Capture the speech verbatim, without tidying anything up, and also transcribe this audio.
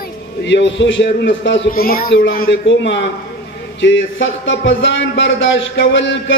یو څو شعرونه ستاسو په مخ کې وړاندې کومه چې سخته په ځان برداشت کول.